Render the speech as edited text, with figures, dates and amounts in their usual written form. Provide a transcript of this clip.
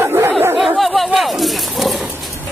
Whoa, whoa, whoa, whoa.